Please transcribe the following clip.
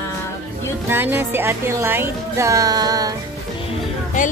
Cute nana si Ate Laida.